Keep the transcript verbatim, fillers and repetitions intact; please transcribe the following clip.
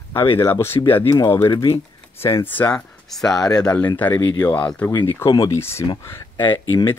Avete la possibilità di muovervi senza stare ad allentare viti o altro, quindi comodissimo. È in metallo.